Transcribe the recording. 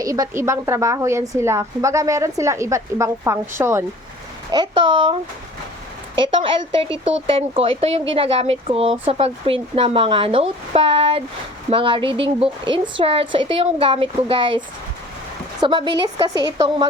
Iba't ibang trabaho yan sila. Kumbaga, meron silang iba't ibang function. Itong L3210 ko, ito yung ginagamit ko sa pag-print ng mga notepad, mga reading book insert. So, ito yung gamit ko, guys. So, mabilis kasi itong